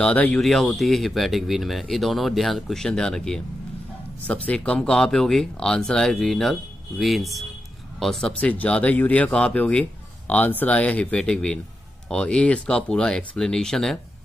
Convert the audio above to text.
ज़्यादा यूरिया होती है हेपेटिक when में। ये दोनों क्वेश्चन ध्यान रखिए। सबसे कम कहाँ पे होगी? आंसर आए रीनल वेन्स। और सबसे ज़्यादा यूरिया कहाँ पे होगी? आंसर आया हेपेटिक when. और ये इसका पूरा एक्सप्लेनेशन है।